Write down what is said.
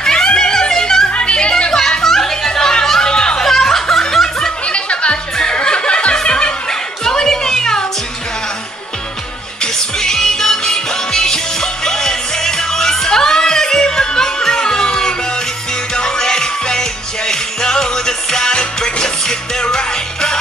Hindi na siya basher. Hindi na siya basher. Gawin din tayo. Ay, nag-iipag background. But if you don't let it fade, yeah, you know the side break, just hit the right.